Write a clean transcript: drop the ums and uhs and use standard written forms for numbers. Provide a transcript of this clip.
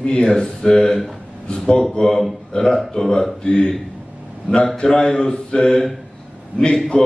Smije se s Bogom ratovati. Na kraju se niko